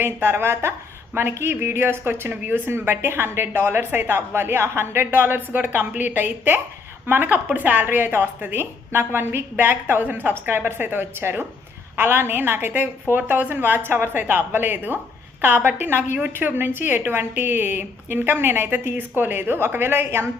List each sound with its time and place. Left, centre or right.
0.0 s a woman's voice: right
2.3 s a woman's voice: right
2.6 s a woman's voice: right